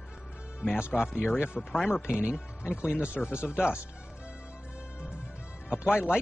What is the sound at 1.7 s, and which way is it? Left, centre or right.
Speech, centre.